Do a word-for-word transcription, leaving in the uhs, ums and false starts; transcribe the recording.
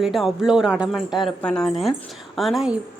சொல்லிட்டு அவ்வளோ ஒரு அடமெண்ட்டாக இருப்பேன் நான். ஆனால்.